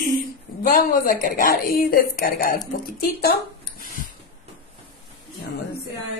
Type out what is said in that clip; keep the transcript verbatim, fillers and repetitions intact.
Vamos a cargar y descargar un poquitito. Vamos a hacer.